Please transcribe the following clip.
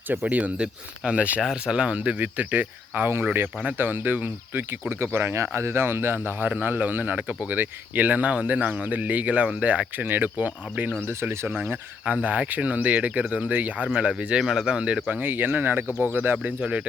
படி வந்து அந்த ஷேர்ஸ் எல்லாம் வந்து விற்றுட்டு அவங்களுடைய பணத்தை வந்து தூக்கி கொடுக்க போகிறாங்க. அதுதான் வந்து அந்த 6 நாளில் வந்து நடக்க போகுது. இல்லைன்னா வந்து நாங்கள் வந்து லீகலாக வந்து ஆக்ஷன் எடுப்போம் அப்படின்னு வந்து சொல்லி சொன்னாங்க. அந்த ஆக்ஷன் வந்து எடுக்கிறது வந்து யார் மேலே? விஜய் மேலே தான் வந்து எடுப்பாங்க. என்ன நடக்க போகுது அப்படின்னு சொல்லிட்டு.